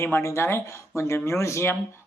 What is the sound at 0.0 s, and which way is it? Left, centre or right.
Speech, left.